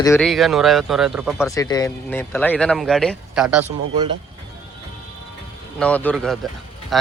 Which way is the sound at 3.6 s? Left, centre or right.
Centre.